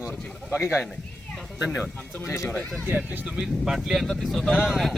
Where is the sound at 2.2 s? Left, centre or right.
Left.